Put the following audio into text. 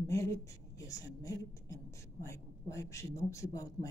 Married, yes, I'm married, and my wife, she knows about my